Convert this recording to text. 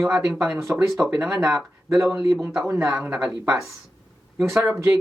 Yung ating Panginoong Kristo pinanganak, 2,000 taon na ang nakalipas. Yung Star of Jacob.